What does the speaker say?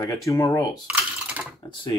I got two more rolls. Let's see.